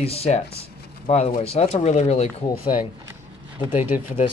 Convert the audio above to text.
Sets, by the way. So that's a really, really cool thing that they did for this.